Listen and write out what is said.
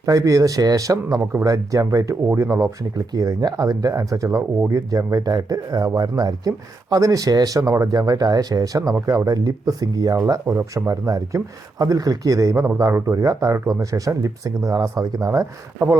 Type ചെയ്ത ശേഷം നമുക്കിവിടെ ജനറേറ്റ് ഓഡിയോ എന്നുള്ള ഓപ്ഷനിൽ ക്ലിക്ക് ചെയ്ത് കഴിഞ്ഞാൽ അതിന്റെ അനുസരിച്ചുള്ള ഓഡിയോ ജനറേറ്റ് ആയിട്ട് വരുന്നതായിരിക്കും. അതിനുശേഷം നമ്മുടെ ജനറേറ്റ് ആയ ശേഷം നമുക്ക് അവിടെ ലിപ്പ് സിങ്ക് ചെയ്യാനുള്ള ഒരു ഓപ്ഷൻ വരുന്നതായിരിക്കും. അതിൽ ക്ലിക്ക് ചെയ്ത് കഴിയുമ്പോൾ നമ്മൾ താഴോട്ട് വരിക. താഴോട്ട് വന്ന ശേഷം ലിപ് സിങ്ക് എന്ന് കാണാൻ സാധിക്കുന്നതാണ്. അപ്പോൾ